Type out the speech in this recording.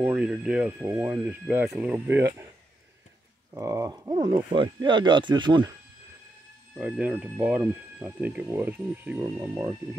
Bore you to death. We'll wind this back a little bit. I don't know if I, yeah, I got this one right down at the bottom, I think it was. Let me see where my mark is.